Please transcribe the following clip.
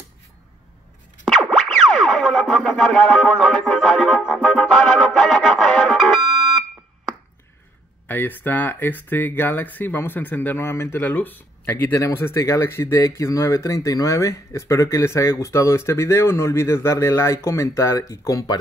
Traigo la troca cargada con lo necesario para lo que haya que hacer. Ahí está este Galaxy. Vamos a encender nuevamente la luz. Aquí tenemos este Galaxy DX939. Espero que les haya gustado este video. No olvides darle like, comentar y compartir.